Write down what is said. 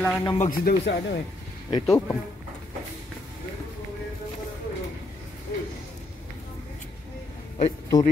Kailangan ng mags daw sa ano eh. Ito, pang. Ay,